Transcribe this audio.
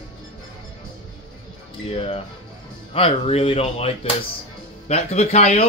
Yeah. I really don't like this. The Coyote.